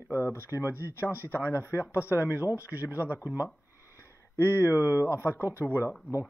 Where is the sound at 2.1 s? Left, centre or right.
Right.